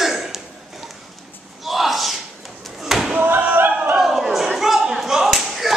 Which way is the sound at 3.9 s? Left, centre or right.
Centre.